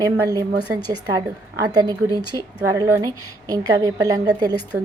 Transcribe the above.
మిమ్మల్ని మోసం చేస్తాడు. అతని గురించి త్వరలోనే ఇంకా విపులంగా తెలుస్తుంది.